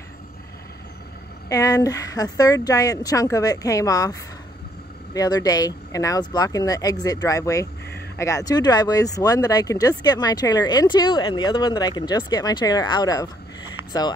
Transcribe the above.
And a third giant chunk of it came off the other day, and now it's blocking the exit driveway. I got two driveways, one that I can just get my trailer into and the other one that I can just get my trailer out of. So